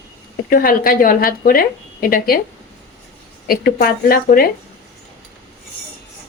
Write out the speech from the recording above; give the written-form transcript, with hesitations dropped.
একটু হালকা জল হাত করে এটাকে একটু পাতলা করে।